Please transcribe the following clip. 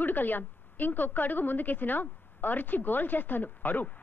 చూడు కళ్యాణ్, ఇంకొక అడుగు ముందుకేసినా అరిచి గోల్ చేస్తాను. అరు.